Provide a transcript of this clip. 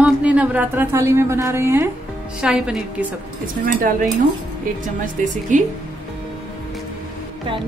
हम अपनी नवरात्रा थाली में बना रहे हैं शाही पनीर की सब्जी। इसमें मैं डाल रही हूँ 1 चम्मच देसी घी। पैन।